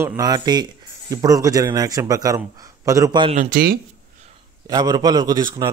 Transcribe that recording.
నాటి ఇప్పటివరకు జరిగిన యాక్షన్ ప్రకారం 10 రూపాయల నుంచి 50 రూపాయల వరకు తీసుకున్నారు.